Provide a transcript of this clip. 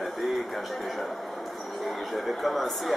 Quand j'étais jeune. Et j'avais commencé.